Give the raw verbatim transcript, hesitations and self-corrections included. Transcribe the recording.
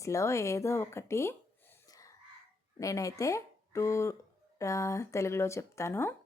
లో ఏదో ఒకటి నేనైతే టూ తెలుగులో చెప్తాను.